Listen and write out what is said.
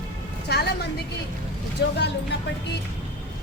చాలామందికి ఉద్యోగాలు ఉన్నప్పటికీ.